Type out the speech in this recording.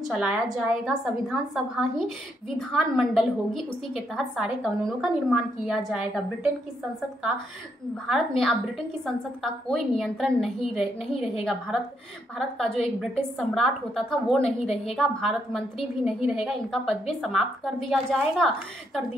चलाया जाएगा। संविधान सभा ही विधान मंडल होगी, उसी के तहत सारे कानूनों का निर्माण किया जाएगा। ब्रिटेन की संसद का भारत में अब ब्रिटेन की संसद का कोई नियंत्रण नहीं रहेगा। भारत का जो एक ब्रिटिश सम्राट होता था वो नहीं रहेगा, भारत मंत्री भी नहीं रहेगा, इनका पद भी समाप्त कर दिया जाएगा।